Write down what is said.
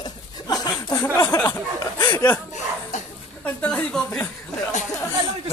Ang tanga ni Bobby. Akala ko.